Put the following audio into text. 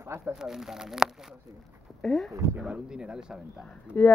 Pasta esa ventana, no es así. ¿Eh? Que vale un dineral esa ventana, tío. Ya.